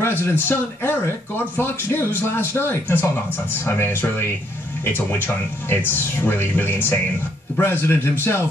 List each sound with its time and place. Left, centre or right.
0.0 s a man's voice: left